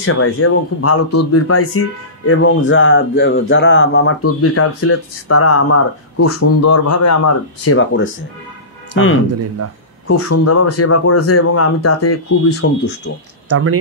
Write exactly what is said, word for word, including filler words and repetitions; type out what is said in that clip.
পাইছি এবং খুব ভালো তদবির পাইছি এবং যা যারা আমার তদবির কারক ছিল তারা আমার খুব সুন্দরভাবে আমার সেবা করেছে। আলহামদুলিল্লাহ, খুব সুন্দরভাবে সেবা করেছে এবং আমি তাতে খুবই সন্তুষ্ট। তার মানে।